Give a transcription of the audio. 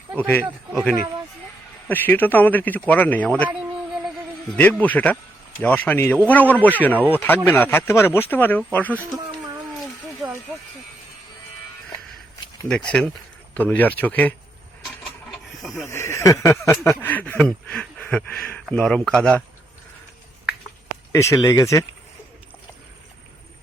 ওকে ওকে নিয়ে সেটা তো আমাদের কিছু করার নেই, আমাদের বাড়ি নিয়ে গেলে যদি দেখবো সেটা যাওয়ার সময় নিয়ে যাবো। ওখানে ওখানে বসিও না, ও থাকবে না, থাকতে পারে, বসতে পারে, ও অসুস্থ। মা মুখ দিয়ে জল পড়ছে। দেখছেন তনুজার চোখে নরম কাদা এসে লেগেছে।